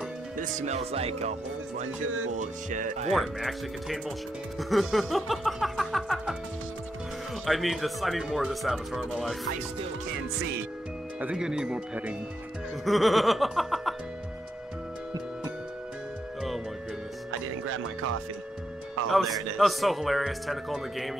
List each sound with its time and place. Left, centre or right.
3.1 s a man's voice: centre
7.4 s a man's voice: centre
11.3 s speech: centre
12.8 s a man's voice: centre
19.0 s a man's voice: centre